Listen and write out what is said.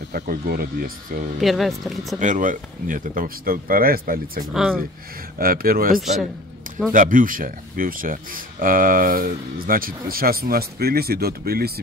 Такой город есть. Первая столица, да? Первая, нет, это вообще вторая столица Грузии. Первая бывшая. Столица. Ну? Да, бывшая. Значит, сейчас у нас Тбилиси, до Тбилиси.